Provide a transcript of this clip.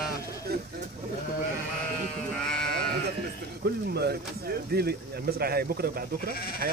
كل ما دي المزرعة هاي بكره بعد بكره.